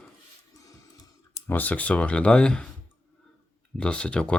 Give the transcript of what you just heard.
Ось як все виглядає. Досить акуратно.